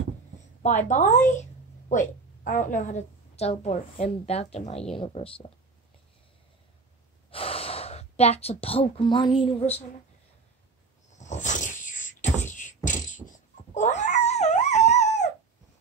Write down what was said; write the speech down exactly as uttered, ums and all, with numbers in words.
Bye-bye. Wait, I don't know how to teleport him back to my universe. Back to Pokemon universe.